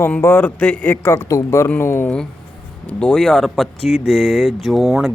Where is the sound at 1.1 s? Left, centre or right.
Left.